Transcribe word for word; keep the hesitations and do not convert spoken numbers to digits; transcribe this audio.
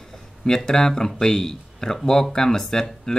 មាត្រាប្រាំពីរ របបកម្មសិទ្ធិ។